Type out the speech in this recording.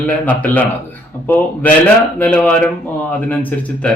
നട്ടെല്ലാണത്. അപ്പോൾ വില നിലവാരം അതിനനുസരിച്ച്.